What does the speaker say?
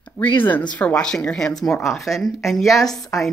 Reasons for washing your hands more often. And yes, I